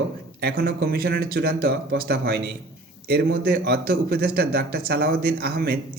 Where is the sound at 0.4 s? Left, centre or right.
Right.